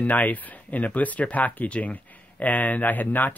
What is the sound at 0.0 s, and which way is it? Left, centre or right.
Speech, left.